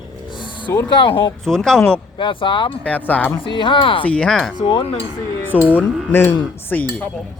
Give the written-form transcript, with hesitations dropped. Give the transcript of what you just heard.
096 096 83 83 45 45 014 014 ครับผม